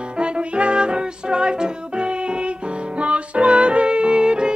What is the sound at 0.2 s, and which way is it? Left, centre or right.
Music, right.